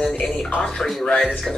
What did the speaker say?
Then any offer you write is going to